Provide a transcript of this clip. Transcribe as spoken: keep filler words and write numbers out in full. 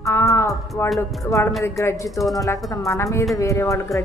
వాళ్ళు వాళ్ళ మీద గ్రడ్జ్తోనో లేకపోతే మన మీద వేరే వాళ్ళు గ్రడ్జ్.